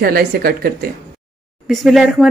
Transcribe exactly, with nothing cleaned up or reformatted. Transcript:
इंशाअल्लाह इसे कट करते हैं। बिस्मिल्लाहिर्रहमानिर्रहीम।